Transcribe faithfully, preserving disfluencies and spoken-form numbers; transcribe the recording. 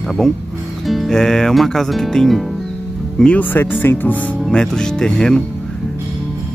Tá bom? É uma casa que tem mil e setecentos metros de terreno.